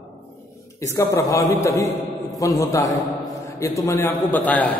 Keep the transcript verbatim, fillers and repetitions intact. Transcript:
इसका प्रभाव भी तभी उत्पन्न होता है। ये तो मैंने आपको बताया है।